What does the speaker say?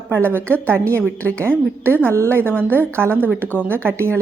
அளவுக்கு தண்ணியை விட்டுருக்கேன். விட்டு நல்லா இதை வந்து கலந்து விட்டுக்கோங்க. கட்டிகள்.